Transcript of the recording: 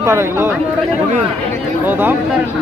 পারে এগুলো কত দাম?